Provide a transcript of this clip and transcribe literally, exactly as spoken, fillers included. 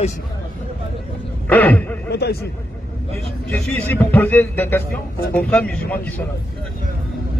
Ici. Oui. Mets-toi ici. Je, je suis ici pour poser des questions aux, aux frères musulmans qui sont là.